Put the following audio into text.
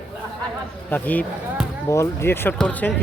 রাকিব বল direct shot করছেন।